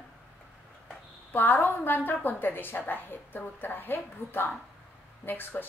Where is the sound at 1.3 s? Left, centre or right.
Left.